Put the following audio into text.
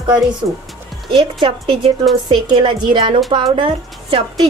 કરીશું. એક ચપટી જેટલો શેકેલા જીરાનો પાવડર, ચપટી.